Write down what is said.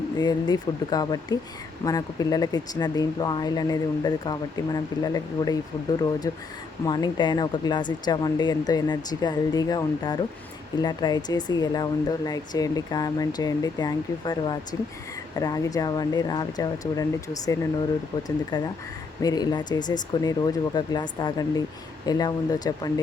Healthy food కాబట్టి మనకు పిల్లలకి ఇచ్చిన దీంట్లో ఆయిల్ అనేది ఉండదు కాబట్టి మనం పిల్లలకి కూడా ఈ ఫుడ్ రోజు మార్నింగ్ టైం ఒక గ్లాస్ ఇచ్చామండి, ఎంతో ఎనర్జీగా హెల్దీగా ఉంటారు. ఇలా ట్రై చేసి ఎలా ఉందో లైక్ చేయండి, కామెంట్ చేయండి. Thank you for watching. రాగి జావ అండి. రాగి జావ చూడండి, చూస్తేనే నోరు ఊరిపోతుంది కదా. మీరు ఇలా చేసేసుకొని రోజు ఒక గ్లాస్ తాగండి, ఎలా ఉందో చెప్పండి.